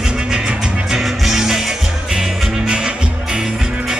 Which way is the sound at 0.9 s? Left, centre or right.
Centre.